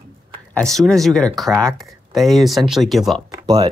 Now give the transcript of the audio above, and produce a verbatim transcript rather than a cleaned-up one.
As soon as you get a crack, they essentially give up. But